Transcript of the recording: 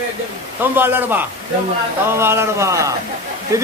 Tama ba larba. Tama ba larba.